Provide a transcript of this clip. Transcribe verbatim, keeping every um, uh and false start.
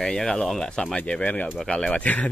Kayaknya kalau nggak sama J P R nggak bakal lewat jalan.